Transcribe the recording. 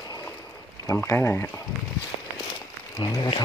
Năm cái này.